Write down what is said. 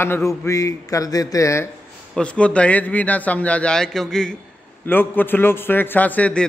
रूपी कर देते हैं, उसको दहेज भी ना समझा जाए, क्योंकि कुछ लोग स्वेच्छा से।